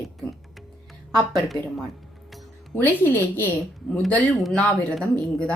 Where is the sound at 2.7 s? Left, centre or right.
Left.